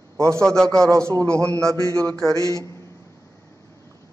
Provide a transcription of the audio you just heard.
وصدق رسوله النبي الكريم.